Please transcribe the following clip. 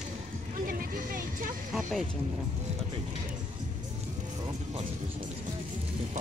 Unde merg eu pe aici? Hai pe aici, Andra. Stai pe aici. Să luăm pe față, de soare. Pe.